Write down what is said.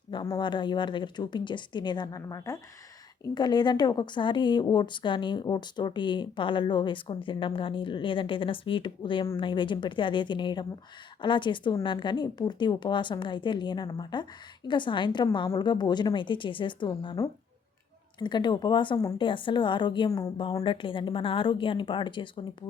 అమ్మవారు అయ్యవారి దగ్గర చూపించేసి తినేదాన్ని అనమాట. ఇంకా లేదంటే ఒక్కొక్కసారి ఓట్స్ కానీ, ఓట్స్ తోటి పాలల్లో వేసుకొని తినడం కానీ, లేదంటే ఏదైనా స్వీట్ ఉదయం నైవేద్యం పెడితే అదే తినేయడము, అలా చేస్తూ ఉన్నాను. కానీ పూర్తి ఉపవాసంగా అయితే లేననమాట. ఇంకా సాయంత్రం మామూలుగా భోజనం అయితే చేసేస్తూ ఉన్నాను. ఎందుకంటే ఉపవాసం ఉంటే అస్సలు ఆరోగ్యం బాగుండట్లేదండి. మన ఆరోగ్యాన్ని పాడు చేసుకొని.